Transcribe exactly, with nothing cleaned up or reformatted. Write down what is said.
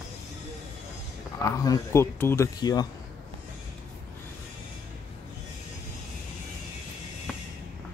Arrancou tudo aqui, ó.